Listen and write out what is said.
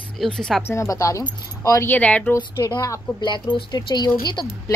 उस हिसाब से मैं बता रही हूँ। और ये रेड रोस्टेड है, आपको ब्लैक रोस्टेड चाहिए होगी तो।